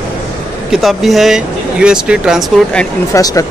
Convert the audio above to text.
किताब भी है UST transport and infrastructure.